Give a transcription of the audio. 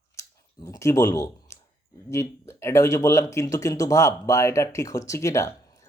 কী বলবো, যে এটা ওই যে বললাম কিন্তু কিন্তু ভাব, বা এটা ঠিক হচ্ছে কি না।